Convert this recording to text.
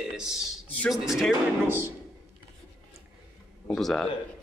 So paranoid. What was that?